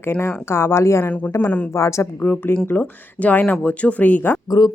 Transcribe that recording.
ఎవరికైనా కావాలి అని అనుకుంటే మనం వాట్సాప్ గ్రూప్ లింక్లో జాయిన్ అవ్వచ్చు ఫ్రీగా. గ్రూప్.